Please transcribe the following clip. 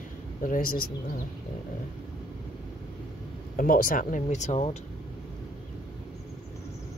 There is, isn't there? Yeah. And what's happening with Todd?